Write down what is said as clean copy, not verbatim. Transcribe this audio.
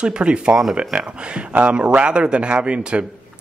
Pretty fond of it now. Rather than having to